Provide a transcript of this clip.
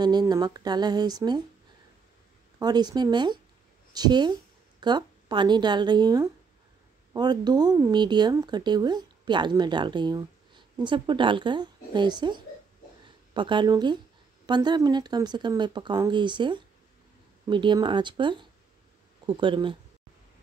मैंने नमक डाला है इसमें, और इसमें मैं 6 कप पानी डाल रही हूँ और 2 मीडियम कटे हुए प्याज मैं डाल रही हूँ। इन सबको डालकर मैं इसे पका लूँगी। 15 मिनट कम से कम मैं पकाऊँगी इसे मीडियम आंच पर कुकर में।